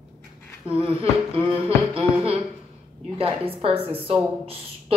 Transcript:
You got this person so stuck.